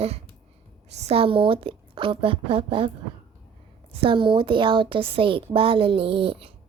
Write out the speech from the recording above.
สมมติเอาแบบ สมมติเราจะเสกบ้านอันนี้